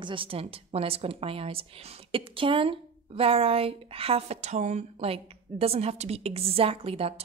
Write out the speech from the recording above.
Existent when I squint my eyes. It can vary half a tone, like it doesn't have to be exactly that.